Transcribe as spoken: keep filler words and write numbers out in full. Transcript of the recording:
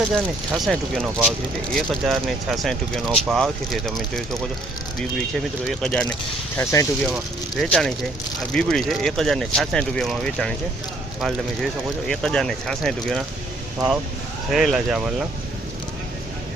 હજાર ને છાસઠ રૂપિયાનો ભાવ છે. એક હજાર ને છાસઠ રૂપિયાનો ભાવ છે. તમે જોઈ શકો છો, બીબડી છે મિત્રો, એક હજાર ને છાસઠ રૂપિયામાં વેચાણી છે. આ બીબડી છે, એક હજાર ને છાસઠ રૂપિયામાં વેચાણી છે. માલ તમે જોઈ શકો છો, એક હજાર ને છાસઠ રૂપિયાના ભાવ થયેલા છે આ માલના.